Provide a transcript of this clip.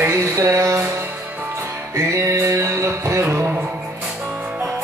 Face down in the pillow.